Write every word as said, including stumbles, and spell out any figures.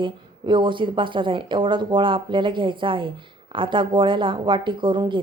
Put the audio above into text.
व्यवस्थित बसला जाईल एवढाच गोळा आपल्याला घ्यायचा आहे. आता गोळ्याला वाटी करून घेते.